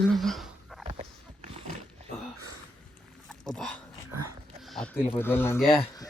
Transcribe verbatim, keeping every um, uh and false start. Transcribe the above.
ಅಬ್ಬಾ, ಆಗ್ತಿಲ್ಲ ಪ್ರಜ್ವಲ್ ನಂಗೆ.